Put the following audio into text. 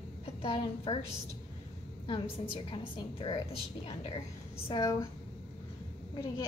Put that in first, since you're kind of seeing through it, this should be under. So I'm gonna get